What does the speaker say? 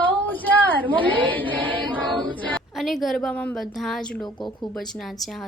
અને ગરબામાં બધા જ લોકો ખૂબ જ નાચ્યા.